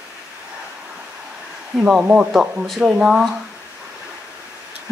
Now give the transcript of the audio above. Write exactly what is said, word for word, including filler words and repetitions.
今思うと面白いな。